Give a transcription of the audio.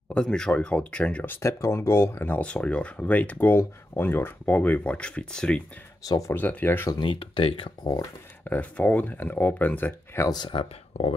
Let me show you how to change your step count goal and also your weight goal on your Huawei Watch Fit 3. So for that we actually need to take our phone and open the health app, Huawei.